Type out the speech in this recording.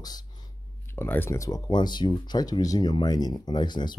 On ICE Network. Once you try to resume your mining on ICE Network,